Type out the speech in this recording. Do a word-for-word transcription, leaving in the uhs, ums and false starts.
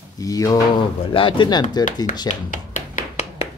Jó van, látod, nem történt semmi.